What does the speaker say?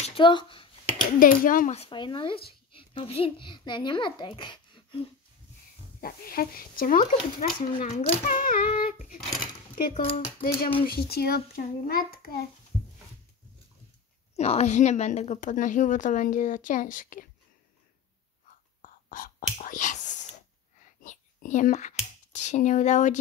To Dezio ma swoje nożyczki. Dobrze, no nie ma tak. Dobrze, czy mogę być w waszym gangu? Tak. Tylko Dezio musi ci obciąć metkę. No, już nie będę go podnosił, bo to będzie za ciężkie. O, jest. Nie, nie ma. Ci się nie udało.